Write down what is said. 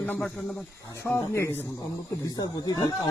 Number সব নিয়ে গেছে। আমরা তো বিচারপতি।